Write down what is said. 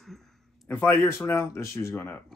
In 5 years from now, this shoe's going up.